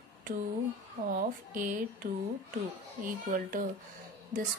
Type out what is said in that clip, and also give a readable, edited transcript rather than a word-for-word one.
2 of A22 equal to this.